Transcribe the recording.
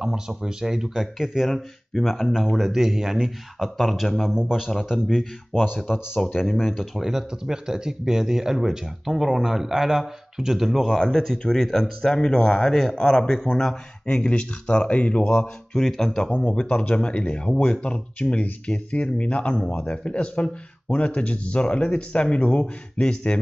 الأمر سوف يساعدك كثيرا بما أنه لديه يعني الترجمة مباشرة بواسطة الصوت، يعني ما تدخل إلى التطبيق تأتيك بهذه الواجهة. تنظر هنا الأعلى توجد اللغة التي تريد أن تستعملها عليه، Arabic هنا، English، تختار أي لغة تريد أن تقوم بترجمة إليها. هو يترجم الكثير من المواضيع. في الأسفل هنا تجد الزر الذي تستعمله لاستعمال.